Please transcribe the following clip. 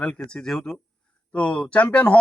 খেলছি যেহেতু, তো চ্যাম্পিয়ন।